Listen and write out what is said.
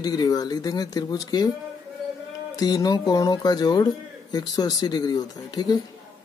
Degree होगा। लिख देंगे त्रिभुज के तीनों कोणों का जोड़ 180 डिग्री होता है, ठीक है।